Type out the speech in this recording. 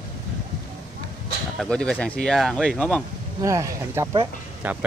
Kata gue juga siang-siang. Woi, ngomong. Nah, lagi capek. Capek.